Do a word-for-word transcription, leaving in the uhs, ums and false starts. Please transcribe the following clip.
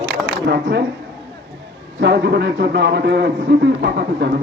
যাচ্ছেন সারা জীবনের জন্য আমাদের স্মৃতির পাতাতে যেন।